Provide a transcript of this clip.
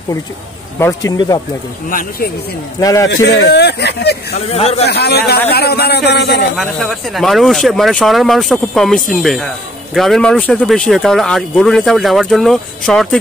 পরিচয়, মানুষ চিনবে তো আপনাকে? না না, চিনে মানুষ, মানে শহরের মানুষ তো খুব কমই চিনবে, গ্রামের মানুষরা তো বেশি, কারণ আর গরু নেতা নেওয়ার জন্য শহর থেকে।